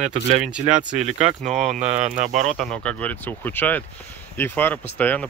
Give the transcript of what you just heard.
Это для вентиляции или как, но наоборот оно, как говорится, ухудшает. И фара постоянно